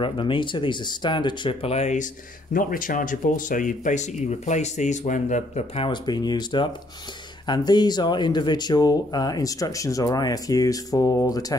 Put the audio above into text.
Up the meter. These are standard AAA's, not rechargeable, so you basically replace these when the power's been used up. And these are individual instructions or IFUs for the test.